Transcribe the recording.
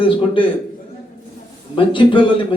తీసుకుంటే మంచి పిల్లల్ని.